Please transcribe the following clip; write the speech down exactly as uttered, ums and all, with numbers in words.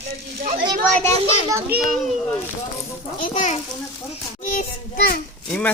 Happy birthday lagi. Ika. Kiss ka. એમાં.